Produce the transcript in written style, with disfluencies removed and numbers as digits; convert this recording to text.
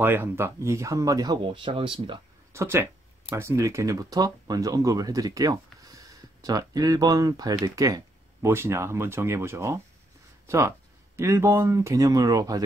봐야 한다. 이 얘기 한마디 하고 시작하겠습니다. 첫째, 말씀드릴 개념부터 먼저 언급을 해드릴게요. 자, 1번 봐야 될 게 무엇이냐 한번 정의해보죠. 자, 1번 개념으로 봐야 될